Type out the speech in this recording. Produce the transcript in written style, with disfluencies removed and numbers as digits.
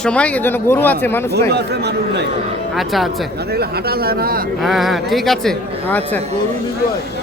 সময় এজন্য গরু আছে, মানুষ নাই। আছে, মানুষ নাই। আচ্ছা আচ্ছা, হাঁটা যায় না। হ্যাঁ হ্যাঁ, ঠিক আছে। আচ্ছা। গরু নিব।